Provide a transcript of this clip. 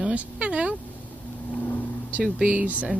Nice. Hello. Two bees and